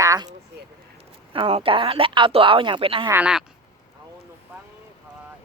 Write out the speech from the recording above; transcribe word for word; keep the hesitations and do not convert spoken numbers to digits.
อ๋อกะและเอาตัวเอาอย่างเป็นอาหารอ่ะ เอาขนมปัง